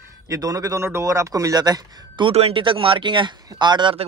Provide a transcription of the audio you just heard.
ये दोनों के दोनों डोर आपको मिल जाता है। 220 तक मार्किंग है, 8000 तक।